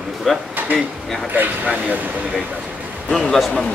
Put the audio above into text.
कुरा केही यहाँका स्थानीयहरू भनिरहेका छन्। जुन लक्ष्मण।